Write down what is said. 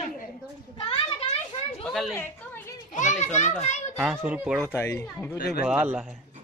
पकड़ ले, पकड़ ले सोनू का। हाँ, सोनू पकड़ो ताई, हम तो भगा ला है।